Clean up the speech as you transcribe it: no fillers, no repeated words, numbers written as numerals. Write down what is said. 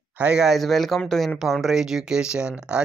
Hi guys, welcome to InFounder Education. आज।